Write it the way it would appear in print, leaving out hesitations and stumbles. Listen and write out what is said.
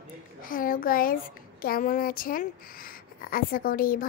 Hello guys, কেমন আছেন? আশা করি।